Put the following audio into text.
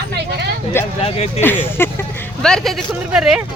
ಜಾಗ ಐತಿ. ಬರ್ತೈತಿ, ಕುಂದ್ರ ಬರ್ರಿ.